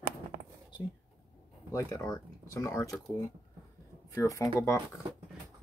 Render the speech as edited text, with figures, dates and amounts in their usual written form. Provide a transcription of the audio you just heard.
See? I like that art. Some of the arts are cool. If you're a Funko Pop